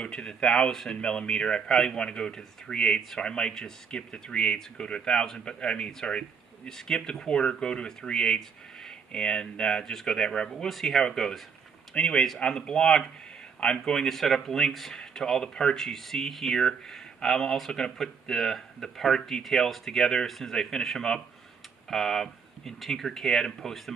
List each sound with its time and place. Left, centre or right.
0.1 s speech: centre
10.7 s speech: centre
11.9 s speech: left
12.4 s speech: centre
15.8 s speech: centre